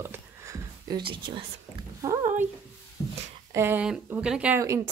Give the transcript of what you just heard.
Ridiculous. Hi. We're going to go into